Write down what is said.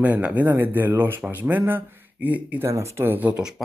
Δεν ήταν εντελώς σπασμένα, ήταν αυτό εδώ το σπάσιμο.